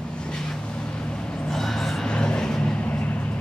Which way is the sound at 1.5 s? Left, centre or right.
Centre.